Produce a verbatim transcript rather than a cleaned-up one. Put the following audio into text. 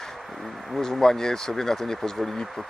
Muzułmanie sobie na to nie pozwolili.